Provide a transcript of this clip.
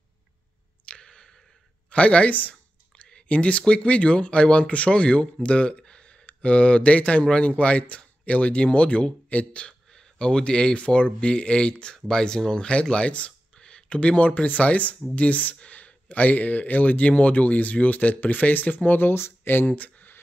Hi guys, in this quick video I want to show you the daytime running light LED module at Audi A4 B8 Bixenon headlights. To be more precise, this LED module is used at pre-facelift models and